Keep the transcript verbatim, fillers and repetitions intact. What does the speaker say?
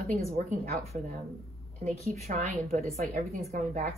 Nothing is working out for them. And they keep trying, but it's like everything's coming back.